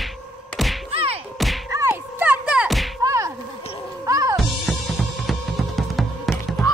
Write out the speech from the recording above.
Hey! Hey, stop that! Oh! Oh!